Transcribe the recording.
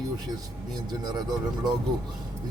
Już jest w międzynarodowym logu.